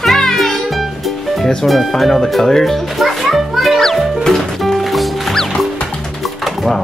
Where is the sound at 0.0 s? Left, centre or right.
Centre.